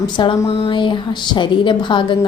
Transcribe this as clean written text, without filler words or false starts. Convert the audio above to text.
മാംസളമായ ശരീരഭാഗങ്ങൾ.